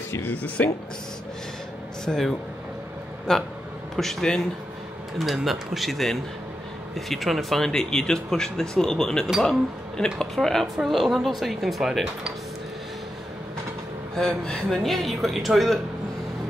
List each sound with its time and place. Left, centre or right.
0.1 s speech: left
2.0 s speech: centre
14.1 s speech: centre